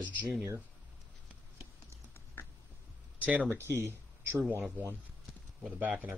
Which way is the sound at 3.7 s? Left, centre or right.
Right.